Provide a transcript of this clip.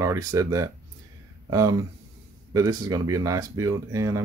Already said that. But this is going to be a nice build, and I'm